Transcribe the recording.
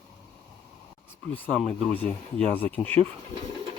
З плюсами, друзі, я закінчив.